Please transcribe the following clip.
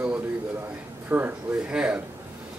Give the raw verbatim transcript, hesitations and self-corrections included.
That I currently had.